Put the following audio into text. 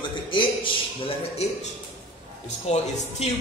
With the H, the letter H, is called is.